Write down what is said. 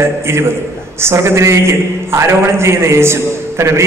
20. സ്വർഗത്തിലേക്ക് ആരോപണം ചെയ്യുന്ന യേശു തന്റെ പ്രിയ